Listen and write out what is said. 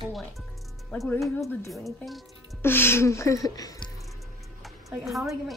Full length. Like, would I be able to do anything? Like, how would I get my